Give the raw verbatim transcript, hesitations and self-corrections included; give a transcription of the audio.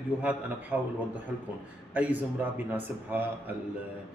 الفيديوهات أنا بحاول أوضح لكم أي زمرة بيناسبها.